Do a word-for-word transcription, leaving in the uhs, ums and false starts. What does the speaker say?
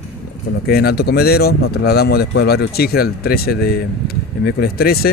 Con lo que es en Alto Comedero, nos trasladamos después al barrio Chijra el trece de, el miércoles trece.